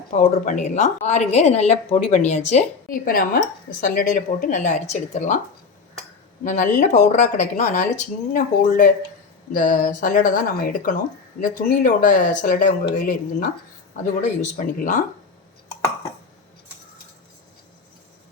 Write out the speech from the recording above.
Powder பண்ணிடலாம். பாருங்க, இது நல்லா பொடி பண்ணியாச்சு. இப்போ நம்ம சல்லடையில் போட்டு நல்லா அரிச்சு எடுத்துடலாம். நான் நல்ல பவுடராக கிடைக்கணும், அதனால் சின்ன ஹோலில் இந்த சல்லடை தான் நம்ம எடுக்கணும். இல்லை துணியிலோட சல்லடை உங்கள் கையில் இருந்துன்னா அது கூட யூஸ் பண்ணிக்கலாம்.